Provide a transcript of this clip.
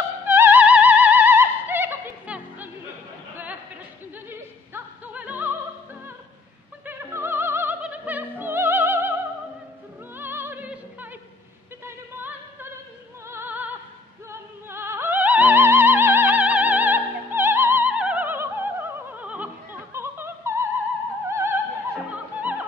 Mächtiger Prinzessin, Wer verstünde nicht das so lauter und erhabene Person Traurigkeit mit einem anderen Maß.